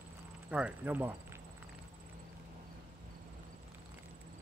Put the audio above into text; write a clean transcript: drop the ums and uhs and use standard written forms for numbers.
All right, no more.